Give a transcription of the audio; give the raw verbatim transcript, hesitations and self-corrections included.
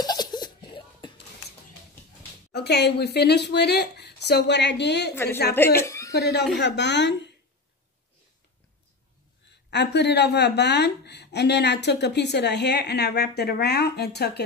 Okay, we finished with it. So what I did is I put, put it over her bun. I put it over her bun, and then I took a piece of the hair and I wrapped it around and tucked it.